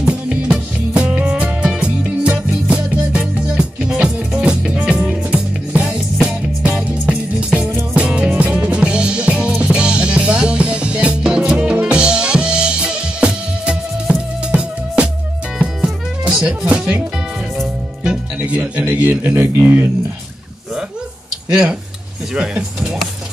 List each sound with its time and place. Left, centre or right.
0.0 s music: centre
5.7 s music: right
8.4 s music: right
8.8 s music: centre
18.6 s a sound: centre
19.0 s a man's voice: right
22.3 s speech: centre